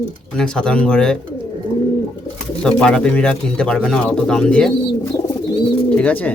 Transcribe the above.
অনেক সাধারণ ঘরে সব পাড়াপ্রেমীরা কিনতে পারবে না অত দাম দিয়ে, ঠিক আছে।